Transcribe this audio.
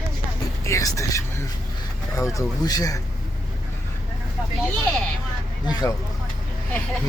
Jesteśmy w autobusie. Michał.